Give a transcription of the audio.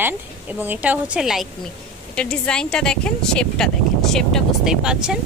এবং এটা হচ্ছে লাইক মি। এটা ডিজাইনটা দেখেন, শেপটা দেখেন, শেপটা বুঝতেই পারছেন।